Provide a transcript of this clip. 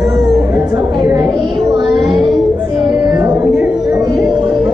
It's okay. Ready? 1, 2, 3.